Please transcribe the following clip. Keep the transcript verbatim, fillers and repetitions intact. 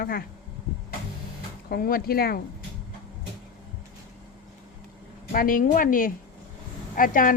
ค่ะ ของงวดที่แล้ว บานี้งวดนี้ อาจารย์